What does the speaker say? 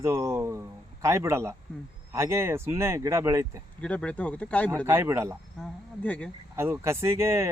ಅದು ಕಾಯಿ ಬಿಡಲ್ಲ. ಹಾಗೆ ಸುಮ್ಮನೆ ಗಿಡ ಬೆಳೆಯುತ್ತೆ. ಗಿಡ ಬೆಳೀತಾ ಹೋಗುತ್ತೆ, ಕಾಯಿ ಬಿಡುತ್ತೆ. ಕಾಯಿ ಬಿಡಲ್ಲ. ಅದು ಹೇಗೆ? ಅದು ಕಸಿಗೆ.